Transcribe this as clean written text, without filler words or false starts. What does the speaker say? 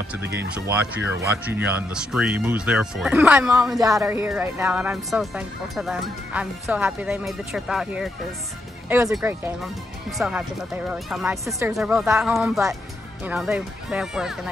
To the games to watch you or watching you on the stream, who's there for you? My mom and dad are here right now, and I'm so thankful to them. I'm so happy they made the trip out here because it was a great game. I'm so happy that they really come. My sisters are both at home, but you know, they have work and